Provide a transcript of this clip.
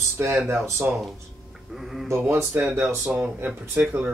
Standout songs. Mm-hmm. But one standout song in particular.